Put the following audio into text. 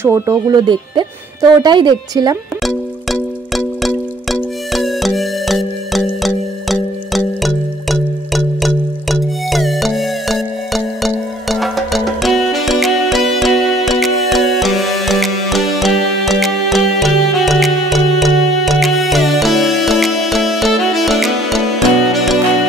Show টোগুলো দেখতে, তো ওটাই দেখছিলাম।